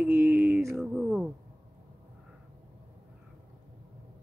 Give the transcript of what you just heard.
Logo.